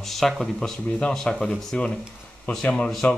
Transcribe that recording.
Un sacco di possibilità, un sacco di opzioni. Possiamo risolvere.